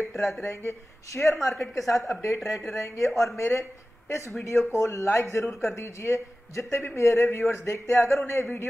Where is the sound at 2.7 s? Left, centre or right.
Left.